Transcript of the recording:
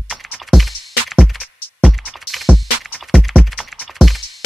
(no speech)